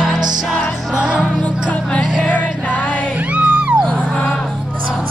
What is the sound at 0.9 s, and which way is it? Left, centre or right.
Music, right.